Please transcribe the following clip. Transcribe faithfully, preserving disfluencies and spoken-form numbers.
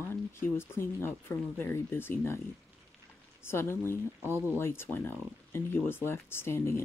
He was cleaning up from a very busy night. Suddenly, all the lights went out, and he was left standing.